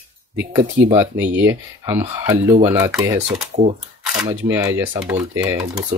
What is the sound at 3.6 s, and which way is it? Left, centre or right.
Speech, right.